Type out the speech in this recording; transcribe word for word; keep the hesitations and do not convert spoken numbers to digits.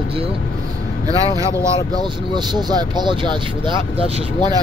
Do. And I don't have a lot of bells and whistles. I apologize for that, but that's just one.